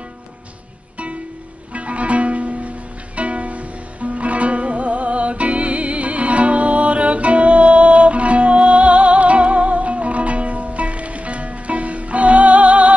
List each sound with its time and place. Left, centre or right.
1.7 s music: right